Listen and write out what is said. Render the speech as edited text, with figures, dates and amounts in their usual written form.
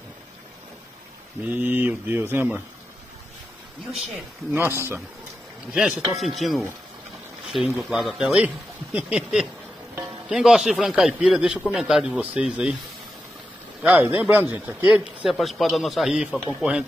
Meu Deus, hein, amor? E o cheiro? Nossa. Gente, vocês estão sentindo o cheirinho do outro lado da tela aí? Quem gosta de frango caipira, deixa o comentário de vocês aí. Ah, e lembrando, gente, aquele que quiser participar da nossa rifa, concorrente.